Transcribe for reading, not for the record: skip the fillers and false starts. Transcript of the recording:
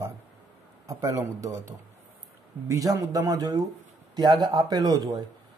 ભાગ. આ પહેલો મુદ્દો હતો. બીજા મુદ્દામાં જોયું, ત્યાગ આપેલો જ હોય.